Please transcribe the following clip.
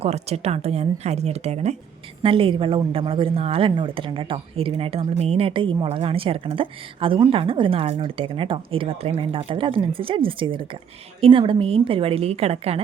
കുറച്ചിട്ടാണ് കേട്ടോ ഞാൻ അരിഞ്ഞെടുത്തേക്കണേ. നല്ല എരിവുള്ള ഉണ്ടമുളക് ഒരു 4 എണ്ണം എടുത്തിട്ടുണ്ട് കേട്ടോ. എരിവിനായിട്ട് നമ്മൾ മെയിനായിട്ട് ഈ മുളകാണ് ചേർക്കണത്, അതുകൊണ്ടാണ് ഒരു 4 എണ്ണം എടുത്തേക്കണേ കേട്ടോ. എരിവ് അത്രയും വേണ്ടാത്തവർ അതിനനുസരിച്ച് അഡ്ജസ്റ്റ് ചെയ്തെടുക്കുക. ഇനി നമ്മുടെ മെയിൻ പരിപാടിയിലേക്ക് കിടക്കുകയാണ്.